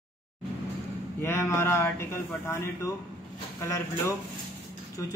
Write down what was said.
यह हमारा article Pathani 2 colour blue.